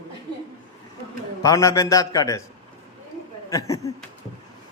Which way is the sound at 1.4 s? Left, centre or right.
Centre.